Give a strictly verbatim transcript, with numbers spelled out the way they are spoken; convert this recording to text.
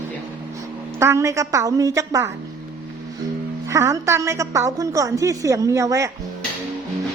ตังในกระเป๋ามีจักบาท ถามตังในกระเป๋าคุณก่อนที่เสี่ยงเมียไว้อะ